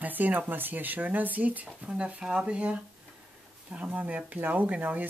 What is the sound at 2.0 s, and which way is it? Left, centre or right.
Speech, centre.